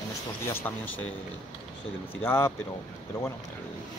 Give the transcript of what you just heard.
En estos días también se dilucirá, pero bueno,